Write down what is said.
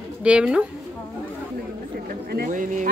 Deemnu.